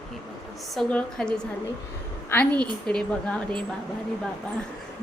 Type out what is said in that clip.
हे बघा, सगळं खाली झाले. आणि इकडे बघा, रे बाबा रे बाबा.